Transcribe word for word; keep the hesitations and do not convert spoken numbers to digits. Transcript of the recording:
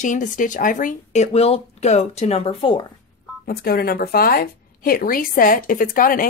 To stitch ivory, it will go to number four. Let's go to number five. Hit reset. If it's got an